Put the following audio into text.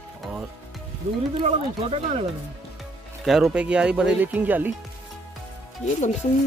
और दूरी तो लड़ा नहीं, छोटे कहाँ लड़ा नहीं। क्या रुपए की आ रही बरेली किंग जाली? ये लमसम।